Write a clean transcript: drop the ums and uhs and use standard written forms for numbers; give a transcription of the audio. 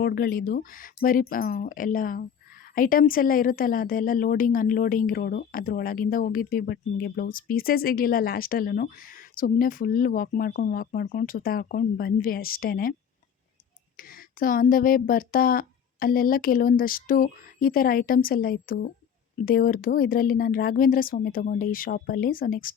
ರೋಡ್ಗಳಿದು ಬರೀ ಎಲ್ಲ ಐಟಮ್ಸ್ ಎಲ್ಲ ಇರುತ್ತಲ್ಲ, ಅದೆಲ್ಲ loading unloading road. ಅದ್ರೊಳಗಿಂದ ಹೋಗಿದ್ವಿ. ಬಟ್ ನಮಗೆ ಬ್ಲೌಸ್ ಪೀಸೇ ಸಿಗಲಿಲ್ಲ ಲಾಸ್ಟಲ್ಲೂ. ಸುಮ್ಮನೆ ಫುಲ್ ವಾಕ್ ಮಾಡ್ಕೊಂಡು ವಾಕ್ ಮಾಡ್ಕೊಂಡು ಸುತ್ತ ಹಾಕ್ಕೊಂಡು ಬಂದ್ವಿ ಅಷ್ಟೇ. So on the way ಬರ್ತಾ ಅಲ್ಲೆಲ್ಲ ಕೆಲವೊಂದಷ್ಟು ಈ ಥರ ಐಟಮ್ಸ್ ಎಲ್ಲ ಇತ್ತು ದೇವ್ರದ್ದು. ಇದರಲ್ಲಿ ನಾನು ರಾಘವೇಂದ್ರ ಸ್ವಾಮಿ ತೊಗೊಂಡೆ ಈ ಶಾಪಲ್ಲಿ. So next.